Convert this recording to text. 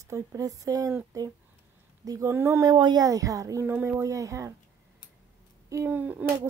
Estoy presente. Digo, no me voy a dejar y no me voy a dejar. Y me gusta.